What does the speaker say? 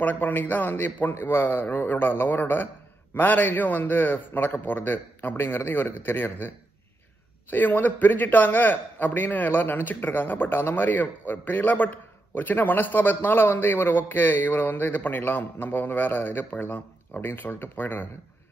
நடக்க போகிற அன்றைக்கி தான் வந்து இவரோட லவரோட மேரேஜும் வந்து நடக்க போகிறது அப்படிங்கிறது இவருக்கு தெரியறது. ஸோ இவங்க வந்து பிரிஞ்சிட்டாங்க அப்படின்னு எல்லோரும் நினச்சிக்கிட்டு இருக்காங்க. பட் அந்த மாதிரி பிரியல. பட் ஒரு சின்ன மனஸ்தாபத்தினால வந்து இவர் ஓகே, இவரை வந்து இது பண்ணிடலாம், நம்ம வந்து வேறு இது போயிடலாம் அப்படின்னு சொல்லிட்டு போயிடுறாரு.